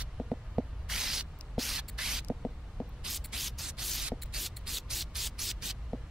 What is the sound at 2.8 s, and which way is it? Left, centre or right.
Spray, centre.